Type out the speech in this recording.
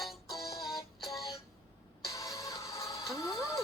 อ้าว